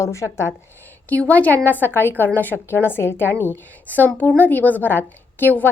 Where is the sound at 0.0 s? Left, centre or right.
Left.